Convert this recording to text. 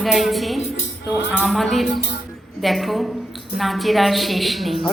গাইছে। তো আমাদের দেখো নাচের আর শেষ নেই।